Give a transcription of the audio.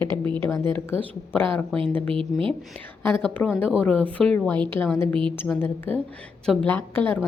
கிட்ட பீடு வந்து இருக்குது. சூப்பராக இருக்கும் இந்த பீடுமே. அதுக்கப்புறம் வந்து ஒரு ஃபுல் ஒயிட்டில் வந்து பீட்ஸ் வந்து இருக்குது. So black colour.